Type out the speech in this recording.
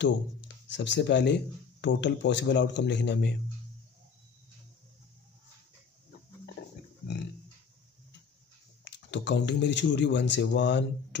तो सबसे पहले total possible outcome लिखने हमें, तो काउंटिंग मेरी शुरू हो रही है 1 से, 1।